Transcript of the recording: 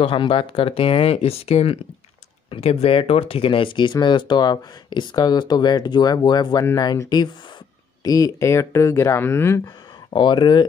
तो हम बात करते हैं इसके के वेट और थिकनेस की। इसमें दोस्तों आप इसका दोस्तों वेट जो है वो है 198 ग्राम और।